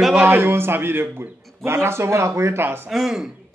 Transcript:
Waayo nsabire gwe atasobola kwetaasa.